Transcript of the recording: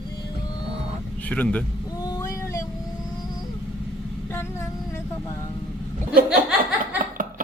싫은데? 오이 레오 란란 가방.